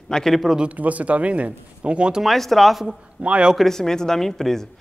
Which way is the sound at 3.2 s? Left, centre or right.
Right.